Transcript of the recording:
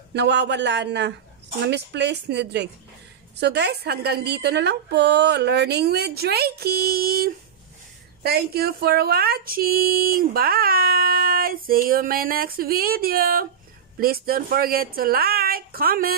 Nawawala na. Na-misplace ni Drake. So guys, hanggang dito na lang po. Learning with Drakey. Thank you for watching. Bye! See you in my next video. Please don't forget to like, comment,